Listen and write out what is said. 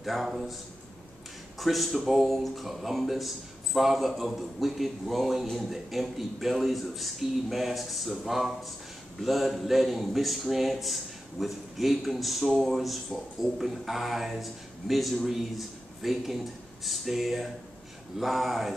Dollars. Cristobal Columbus, father of the wicked growing in the empty bellies of ski mask savants, blood-letting miscreants with gaping sores for open eyes, misery's vacant stare, lies.